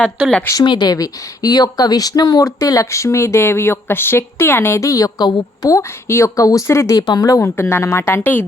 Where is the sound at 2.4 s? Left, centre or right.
Left.